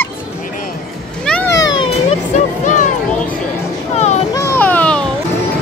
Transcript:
I know. No, it looks so fun. Bullshit. Oh no.